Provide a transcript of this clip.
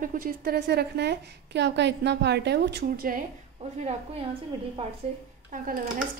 कुछ इस तरह से रखना है कि आपका इतना पार्ट है वो छूट जाए और फिर आपको यहाँ से मिडिल पार्ट से टाँका लगाना है।